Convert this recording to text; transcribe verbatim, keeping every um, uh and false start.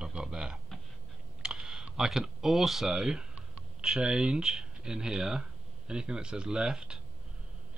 I've got there. I can also change in here anything that says left.